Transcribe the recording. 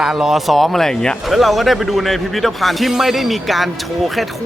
รอซ้อมอะไรอย่างเงี้ยแล้วเราก็ได้ไปดูในพิพิธภัณฑ์ที่ไม่ได้มีการโชว์แค่